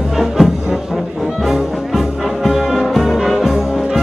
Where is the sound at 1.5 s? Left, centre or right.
Centre.